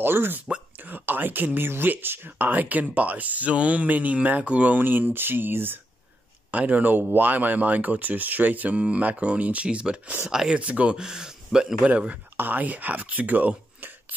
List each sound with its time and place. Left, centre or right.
0.0 s speech: right; by 11.9 s centre
11.9 s speech: right